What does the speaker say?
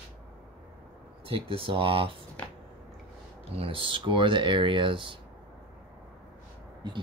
Take this off. I'm going to score the areas. You can